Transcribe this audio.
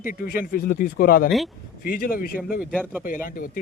Tuition ఫీజులు తీసుకోరాదని, ఫీజుల విషయంలో విద్యార్థులపై ఎలాంటి ఒత్తిడి.